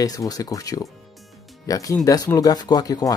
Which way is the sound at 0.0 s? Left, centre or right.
Left.